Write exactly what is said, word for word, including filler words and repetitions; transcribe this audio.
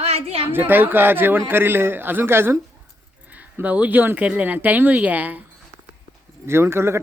जटायू का जेवण करीले. अजून काय अजून? भाऊ, जेवण करले ना, टाइम होई गया. जेवण करलं का?